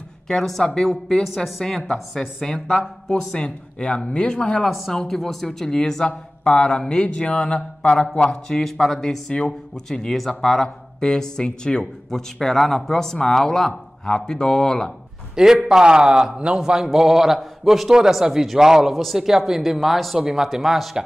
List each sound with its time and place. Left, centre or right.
0.3 s speech: centre
1.6 s speech: centre
4.6 s a man's voice: centre
9.3 s a man's voice: centre
9.8 s speech: centre
15.3 s a man's voice: centre